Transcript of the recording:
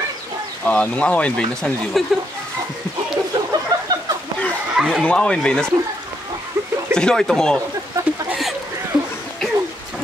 Nungah ho in vei na san ji ba. Nungah ho in vei na san. Sei loi tong ho.